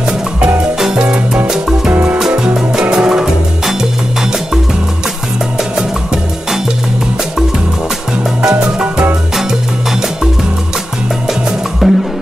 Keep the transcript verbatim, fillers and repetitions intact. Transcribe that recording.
(no speech)